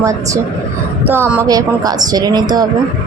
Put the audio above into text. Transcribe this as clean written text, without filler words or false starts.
ঘুমাচ্ছে। তো আমাকে এখন কাজ সেরে নিতে হবে।